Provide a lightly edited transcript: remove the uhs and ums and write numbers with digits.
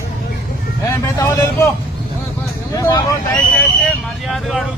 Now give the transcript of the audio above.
ఏ మిగతా వాళ్ళు వెళ్ళిపో. ఏ బాబు, దయచేసి మర్యాదగా అడుగు.